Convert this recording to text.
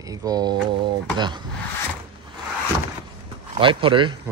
이거 뭐냐, 와이퍼를.